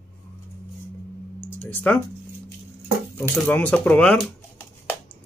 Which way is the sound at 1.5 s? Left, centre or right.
Centre.